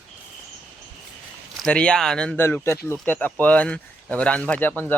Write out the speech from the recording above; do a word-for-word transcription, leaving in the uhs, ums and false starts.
तर या आनंद लुटत लुटत आपण रानभाज्या पण.